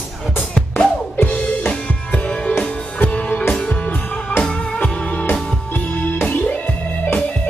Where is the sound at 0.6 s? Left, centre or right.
Left.